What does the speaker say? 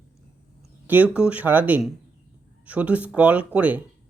কেউ কেউ সারাদিন শুধু স্ক্রল করে।